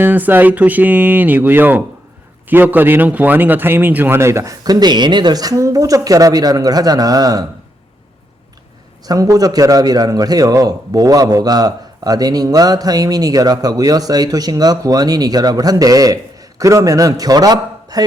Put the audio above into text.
사이토신이고요. 기역과 니은은 구아닌과 타이민 중 하나이다. 근데 얘네들 상보적 결합이라는 걸 하잖아. 상보적 결합이라는 걸 해요. 뭐와 뭐가? 아데닌과 타이민이 결합하고요. 사이토신과 구아닌이 결합을 한대. 그러면은 결합할